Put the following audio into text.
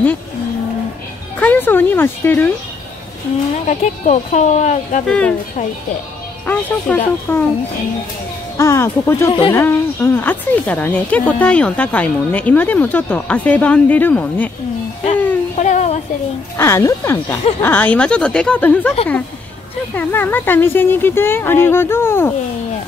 ね。かゆそうにはしてる？うん、なんか結構顔はガブガブかいて。あ、そっかそっか。ああ、ここちょっとな。うん、暑いからね。結構体温高いもんね。今でもちょっと汗ばんでるもんね。うん。これはワセリン。ああ、塗ったんか。ああ、今ちょっとテカッと、そっか。そっか、まあ、また店に来て。ありがとう。いえいえ。